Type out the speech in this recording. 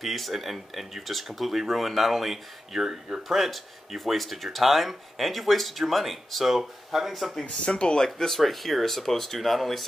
Piece, and you've just completely ruined not only your print, you've wasted your time, and you've wasted your money. So having something simple like this right here is supposed to not only